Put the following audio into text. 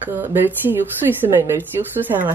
그 멸치 육수 있으면 멸치 육수 사용하세요.